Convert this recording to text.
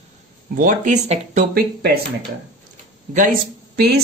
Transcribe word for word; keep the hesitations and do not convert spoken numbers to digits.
What is ectopic pacemaker? Guys, pace.